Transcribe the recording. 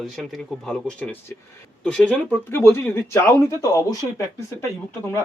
Suggestion থেকে খুব ভালো কোশ্চেন এসেছে। তো সেই জন্য প্রত্যেকে বলছি, যদি চাও নিতে তো অবশ্যই প্র্যাকটিস সেটটা, ইবুকটা তোমরা।